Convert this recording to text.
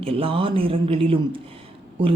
எல்லா நேரங்களிலும் ஒரு